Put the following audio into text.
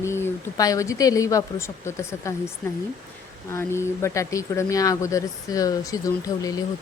आणि तुपाऐवजी तेलही वापरू शकतो, तसं काहीच नाही. आणि बटाटे इकडं मी अगोदरच शिजवून ठेवलेले होते.